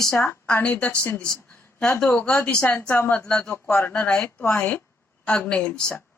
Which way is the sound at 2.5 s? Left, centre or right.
Centre.